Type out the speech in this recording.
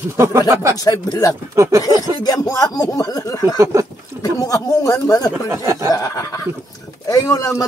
Dapat sa bilat. Gamong-among man. Gamong-amongan man ang prinsesa. Ingon ang.